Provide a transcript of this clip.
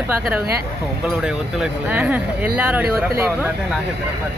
பார்க்குறவங்க உங்களுடைய ஒத்துழைப்பு, எல்லாரோடைய ஒத்துழைப்பும். நாங்கள் சிறப்பாக.